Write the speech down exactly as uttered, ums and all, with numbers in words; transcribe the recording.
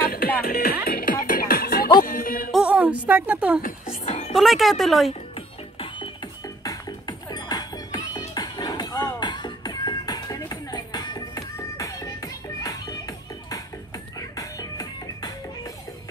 Half lang. Half lang. Oh, oo, start na to. Tuloy kayo, tuloy. Oo. Ganito na lang.